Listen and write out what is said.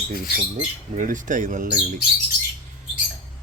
ഇരിപ്പുണ്ട്. ബ്രീഡിസ്റ്റായി നല്ല കിളി.